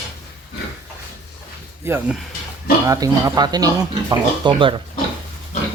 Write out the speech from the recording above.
Yan. Ang ating mga patining pang October.